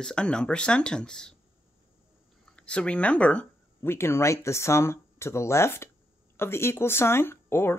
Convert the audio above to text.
A number sentence. So remember, we can write the sum to the left of the equal sign or